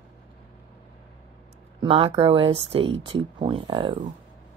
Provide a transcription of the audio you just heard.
Micro SD 2.0.